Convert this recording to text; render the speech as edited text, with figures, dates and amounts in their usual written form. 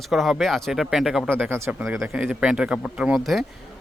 করা হবে। আচ্ছা, এটা প্যান্টের কাপড়টা দেখাচ্ছি আপনাদেরকে। দেখেন এই যে প্যান্টের কাপড়টার মধ্যে।